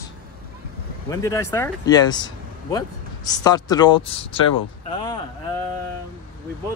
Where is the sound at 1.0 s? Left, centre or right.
Centre.